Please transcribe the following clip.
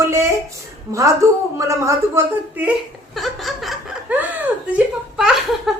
बोले महादू, मला महादू बोलतात ते तुझे पप्पा.